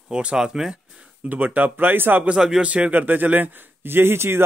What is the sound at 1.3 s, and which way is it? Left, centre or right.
Speech, right.